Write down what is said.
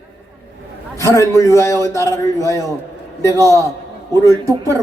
하나님을 위하여, 나라를 위하여 내가 오늘 똑바로.